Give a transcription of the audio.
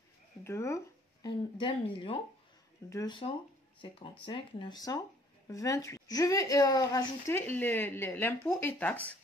d'1 million 255 928. Je vais rajouter l'impôt et taxes.